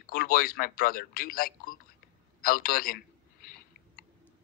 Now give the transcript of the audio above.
Cool Boy is my brother. Do you like Cool Boy? I'll tell him.